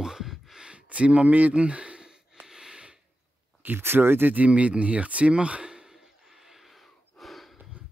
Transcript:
Zimmer mieten. Gibt's Leute, die mieten hier Zimmer.